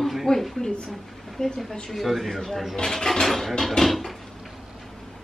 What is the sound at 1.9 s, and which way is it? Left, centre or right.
Speech, centre.